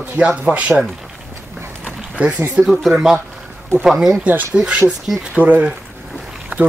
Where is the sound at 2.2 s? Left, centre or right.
Right.